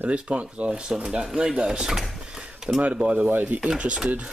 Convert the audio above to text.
At this point, because I certainly don't need those. The motor, by the way, if you're interested,